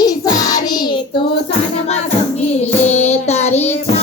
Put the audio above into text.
સારી, તું શાનમાં સમજી લે. તારી.